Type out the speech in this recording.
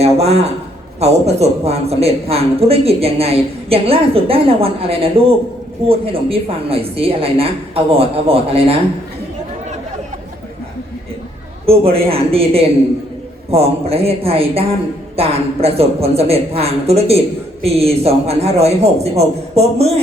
แล้วว่าเขาประสบความสำเร็จทางธุรกิจยังไง อย่างล่าสุดได้รางวัลอะไรนะลูก พูดให้หลวงพี่ฟังหน่อยซิอะไรนะ award อะไรนะ ผู้บริหารดีเด่นของประเทศไทยด้านการประสบผลสำเร็จทางธุรกิจปี 2566 ปรบมือ